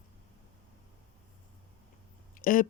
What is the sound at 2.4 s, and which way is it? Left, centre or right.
Speech, left.